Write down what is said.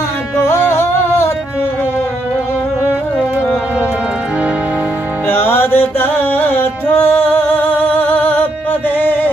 پيار ڏاڍو پوي.